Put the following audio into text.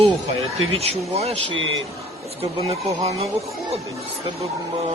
Слухай, ти відчуваєш, і в тебе непогано виходить. З тебе.